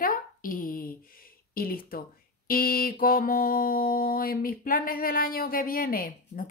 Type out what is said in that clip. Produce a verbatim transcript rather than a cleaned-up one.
Y, y listo. Y como en mis planes del año que viene, no